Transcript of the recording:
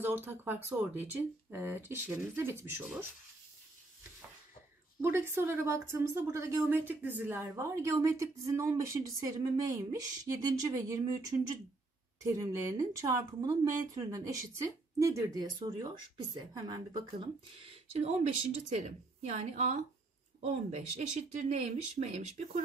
Ortak fark sorduğu için işlemimiz de bitmiş olur. Buradaki sorulara baktığımızda burada da geometrik diziler var. Geometrik dizinin 15. terimi M'ymiş. 7. ve 23. terimlerinin çarpımının M türünden eşiti nedir diye soruyor bize. Hemen bir bakalım. Şimdi 15. terim yani A 15 eşittir neymiş? M'ymiş. Bir kural.